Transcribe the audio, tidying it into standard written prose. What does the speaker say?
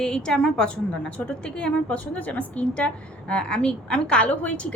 এইটা আমার পছন্দ না। ছোটোর থেকেই আমার পছন্দ যে আমার স্কিনটা, আমি কালো হই ঠিক।